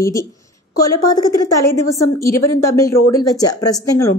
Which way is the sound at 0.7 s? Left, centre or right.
Centre.